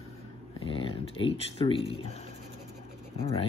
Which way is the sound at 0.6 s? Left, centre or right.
Left.